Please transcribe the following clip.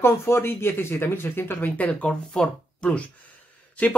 Comfort y 17.620 el Comfort Plus. Si